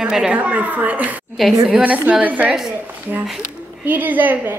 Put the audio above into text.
I got my foot. Okay, so you want to smell it first? Yeah. You deserve it.